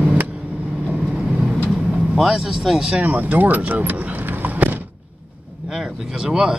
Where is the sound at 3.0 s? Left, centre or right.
Right.